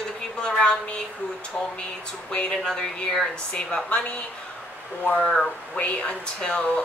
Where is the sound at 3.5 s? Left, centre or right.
Centre.